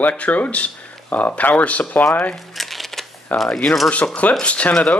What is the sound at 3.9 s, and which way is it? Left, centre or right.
Speech, left.